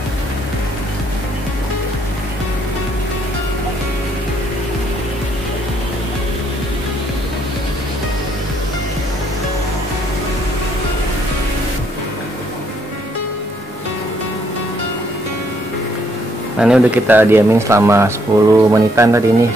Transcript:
Nah, ini udah kita diamin selama 10 menitan tadi ini.